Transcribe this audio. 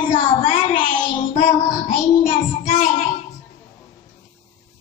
Of a rainbow in the sky.